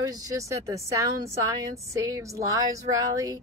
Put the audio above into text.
I was just at the Sound Science Saves Lives rally.